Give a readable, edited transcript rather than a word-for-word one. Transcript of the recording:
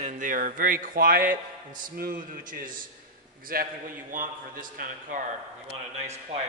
And they are very quiet and smooth, which is exactly what you want for this kind of car. You want a nice quiet